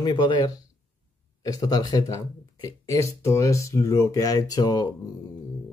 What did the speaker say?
En mi poder esta tarjeta, que esto es lo que ha hecho.